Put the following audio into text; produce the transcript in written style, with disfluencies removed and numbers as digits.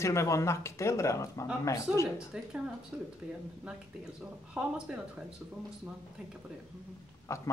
Till och med vara en nackdel det där att man mäter sig. Absolut, det kan absolut bli en nackdel. Så har man spelat själv så måste man tänka på det. Att man